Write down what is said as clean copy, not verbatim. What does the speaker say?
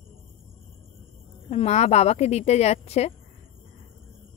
মা বাবাকে দিতে যাচ্ছে।